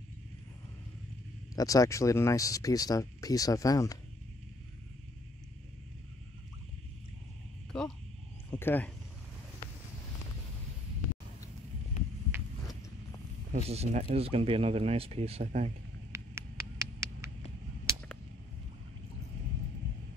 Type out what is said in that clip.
That's actually the nicest piece I found. Cool. Okay. This is going to be another nice piece, I think.